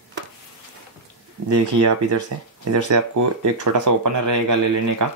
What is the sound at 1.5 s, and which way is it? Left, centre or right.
Speech, right.